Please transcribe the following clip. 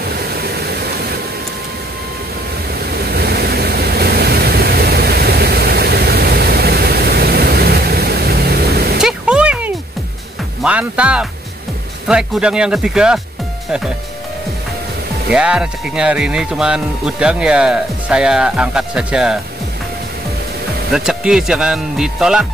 Cihuy. Mantap. Strike udang yang ketiga. Ya, rezekinya hari ini cuman udang ya, saya angkat saja. Rezeki jangan ditolak.